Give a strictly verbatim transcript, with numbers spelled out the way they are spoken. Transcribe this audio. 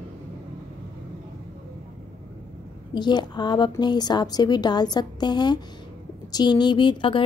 ये आप अपने हिसाब से भी डाल सकते हैं। चीनी भी अगर।